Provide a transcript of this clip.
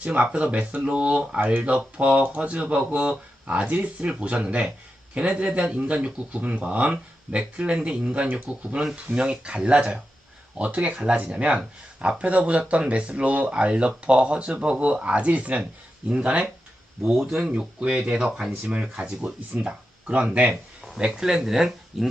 지금 앞에서 메슬로우, 알더퍼, 허즈버그, 아지리스를 보셨는데 걔네들에 대한 인간 욕구 구분과 맥클랜드 인간 욕구 구분은 분명히 갈라져요. 어떻게 갈라지냐면 앞에서 보셨던 메슬로우, 알더퍼, 허즈버그, 아지리스는 인간의 모든 욕구에 대해서 관심을 가지고 있습니다. 그런데 맥클랜드는